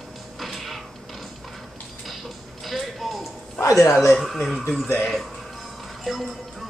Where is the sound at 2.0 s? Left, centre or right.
Centre.